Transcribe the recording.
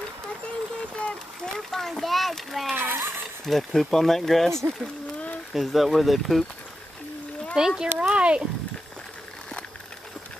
I think there's poop on that grass. They poop on that grass? Mm-hmm. Is that where they poop? Yeah. I think you're right.